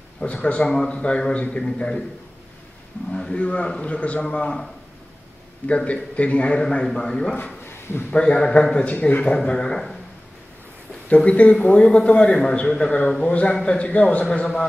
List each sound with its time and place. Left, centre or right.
0.2 s a man's voice: left
3.1 s a sound: centre
3.3 s a man's voice: left
5.7 s a man's voice: left
7.6 s a sound: left
8.1 s a man's voice: centre
9.3 s speech: centre
11.1 s a man's voice: left